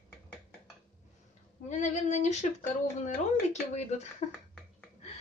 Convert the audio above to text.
У меня, наверное, не шибко ровные ромбики выйдут.